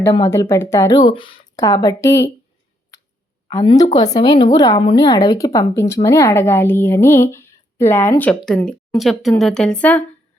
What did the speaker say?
మొదలు పెడతారు. కాబట్టి అందుకోసమే నువ్వు రాముడిని అడవికి పంపించమని అడగాలి అని ప్లాన్ చెప్తుంది. ఏం చెప్తుందో తెలుసా?